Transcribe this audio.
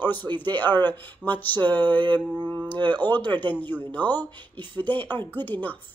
Also, if they are much older than you, you know, if they are good enough.